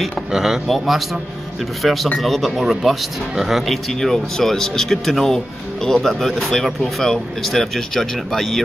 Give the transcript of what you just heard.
Maltmaster. They prefer something a little bit more robust, 18-year-old. So it's good to know a little bit about the flavour profile instead of just judging it by year.